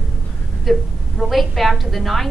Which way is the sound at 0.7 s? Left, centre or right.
Centre.